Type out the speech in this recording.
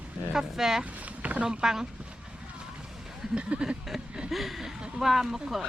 กาแฟ ขนมปัง ว่ามาขอ